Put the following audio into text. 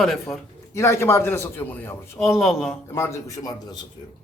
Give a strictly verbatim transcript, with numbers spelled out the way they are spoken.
Talep var. İnan ki Mardin'e satıyorum bunun yavrusunu. Allah Allah. Mardin kuşu Mardin'e satıyorum.